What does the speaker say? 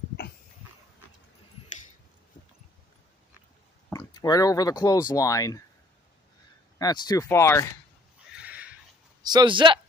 Right over the clothesline. That's too far. So